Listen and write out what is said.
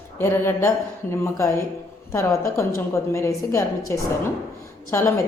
ఎర్రగడ్డ, నిమ్మకాయ, తర్వాత కొంచెం కొత్తిమీర వేసి గార్నిష్ చేశాను. చాలా.